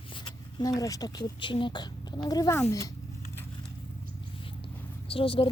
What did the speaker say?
Nagrać taki odcinek, to nagrywamy.